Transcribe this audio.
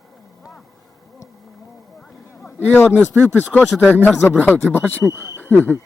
Ігор не спів підскочити, як м'яч забрав, ти бачив?